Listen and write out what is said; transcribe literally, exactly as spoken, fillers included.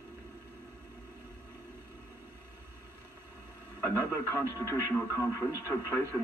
Another constitutional conference took place in